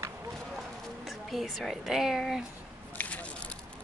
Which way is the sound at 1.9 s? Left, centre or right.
Centre.